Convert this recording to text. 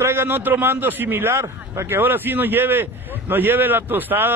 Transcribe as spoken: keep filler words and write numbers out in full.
Traigan otro mando similar, para que ahora sí nos lleve, nos lleve la tostada.